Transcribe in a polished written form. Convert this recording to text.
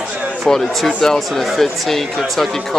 For the 2015 Kentucky